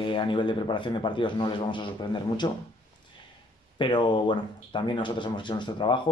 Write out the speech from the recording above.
A nivel de preparación de partidos no les vamos a sorprender mucho, pero bueno, también nosotros hemos hecho nuestro trabajo.